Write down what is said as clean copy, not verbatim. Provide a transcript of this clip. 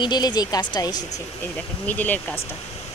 মিডলে যেই কাজটা এসেছে, এই দেখেন মিডলের কাজটা।